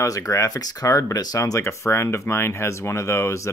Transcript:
As a graphics card, but it sounds like a friend of mine has one of those that